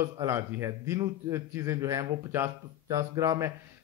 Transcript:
अलाजी है। तीनों चीज़ें जो हैं वो 50-50 ग्राम है।